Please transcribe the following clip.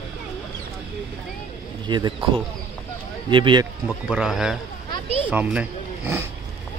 ये देखो, ये भी एक मकबरा है सामने।